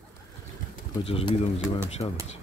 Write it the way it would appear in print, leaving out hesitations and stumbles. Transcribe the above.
Chociaż widzą, gdzie mają siadać.